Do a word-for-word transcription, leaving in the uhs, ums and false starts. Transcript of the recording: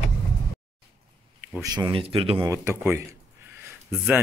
В общем, у меня теперь дома вот такой.